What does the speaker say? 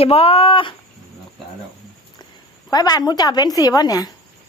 บ่ รักษาแล้ว ควายบ้านหมูเจ้าเป็นสีบ่เนี่ย